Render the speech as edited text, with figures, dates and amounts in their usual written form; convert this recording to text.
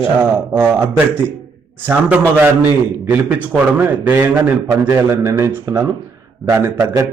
అభ్యర్థి శాంతమ్మ గారిని గెలిపించుకోవడమే ధ్యేయంగా నేను పనిచేయాలని నిర్ణయించుకున్నాను. దానికి తగ్గట్టు.